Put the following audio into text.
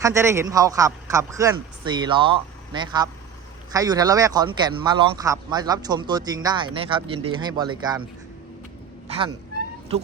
ท่านจะได้เห็นเพลาขับขับเคลื่อน 4 ล้อนะครับ ใครอยู่แถวละแวกขอนแก่นมาลองขับมารับชมตัวจริงได้นะครับ ยินดีให้บริการ ท่าน ทุก